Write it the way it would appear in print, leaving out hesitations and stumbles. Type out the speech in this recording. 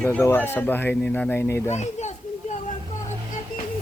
Gagawa sa bahay ni Nanay Nida.